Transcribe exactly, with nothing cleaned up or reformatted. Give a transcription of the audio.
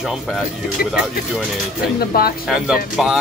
Jump at you without you doing anything. And the box jumped And the at me. box.